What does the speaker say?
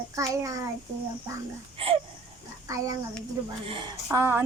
கல்லாம் வச்சு வைப்பாங்க, கல்லங்க வச்சிருப்பாங்க. ஆ.